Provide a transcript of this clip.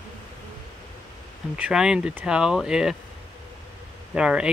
I'm trying to tell if there are